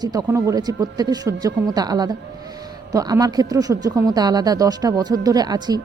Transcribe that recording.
তখনও বলেছি প্রত্যেকের সহ্য ক্ষমতা আলাদা। তো আমার ক্ষেত্রেও সহ্য ক্ষমতা আলাদা। 10টা বছর ধরে আছি।